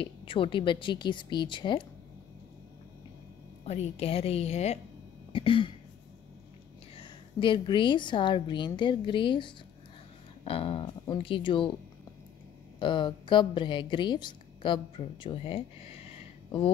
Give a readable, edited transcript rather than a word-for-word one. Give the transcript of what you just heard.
छोटी बच्ची की स्पीच है और ये कह रही है, Their graves are green. Their graves, उनकी जो कब्र है, ग्रेव्स कब्र जो है वो।